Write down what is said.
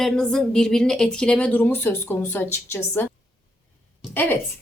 Birbirini etkileme durumu söz konusu açıkçası. Evet.